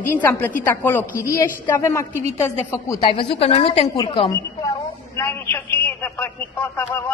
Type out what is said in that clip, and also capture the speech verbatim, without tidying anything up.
Am plătit acolo chirie și avem activități de făcut. Ai văzut că noi nu te încurcăm. N-ai nicio chirie de plătit, poți să vă.